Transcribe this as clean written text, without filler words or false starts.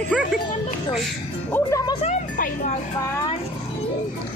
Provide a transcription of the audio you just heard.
Kan betul. Udah mau sampai lo, Alvan.